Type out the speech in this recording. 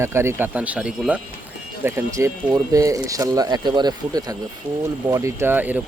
মিনাকারি কাতান শাড়িগুলা দেখেন, যে পরবে ইনশাল্লাহ একেবারে ফুটে থাকবে, ফুল বডিটা এরকম।